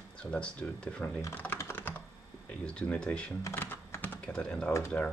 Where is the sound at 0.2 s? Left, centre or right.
Centre.